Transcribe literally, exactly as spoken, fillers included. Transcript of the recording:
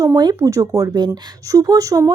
সময়ে পুজো করবেন। শুভ সময়।